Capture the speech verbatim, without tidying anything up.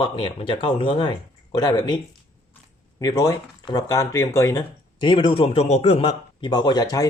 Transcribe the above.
หมักเนี่ยมันจะเข้าเนื้อง่าย ก็ได้แบบนี้ เรียบร้อยสำหรับการเตรียมเกยนะ ทีนี้มาดูส่วนผสมของเครื่องหมักพี่บ่าวก็จะใช้